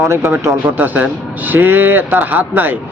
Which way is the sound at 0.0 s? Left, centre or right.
Right.